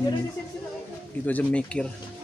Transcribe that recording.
Gitu aja mikir.